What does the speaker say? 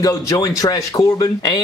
Go join Trash Corbin.